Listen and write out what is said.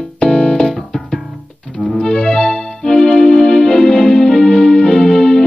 (no speech)